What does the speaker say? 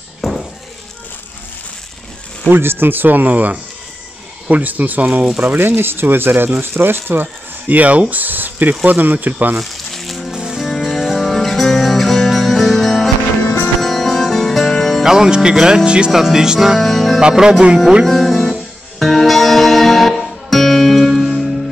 Пульт дистанционного управления, сетевое зарядное устройство и AUX с переходом на тюльпаны. Колоночка играет чисто отлично. Попробуем пульт.